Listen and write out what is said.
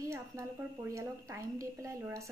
আপোনালোকৰ পৰিয়ালক টাইম দি পেলাই ল'ৰা।